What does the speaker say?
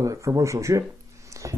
a commercial ship.